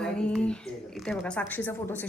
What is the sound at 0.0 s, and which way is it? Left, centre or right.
Speech, centre.